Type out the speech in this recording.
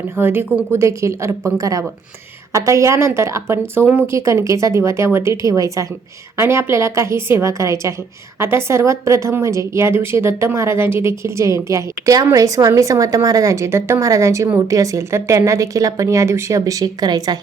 हळदी कुंकू देखील अर्पण करावं. आता यानंतर आपण चौमुखी कणकेचा दिवा त्यावरती ठेवायचा आहे आणि आपल्याला काही सेवा करायची आहे. आता सर्वात प्रथम म्हणजे या दिवशी दत्त महाराजांची देखील जयंती आहे, त्यामुळे स्वामी समर्थ महाराजांची, दत्त महाराजांची मूर्ती असेल तर त्यांना देखील आपण या दिवशी अभिषेक करायचा आहे.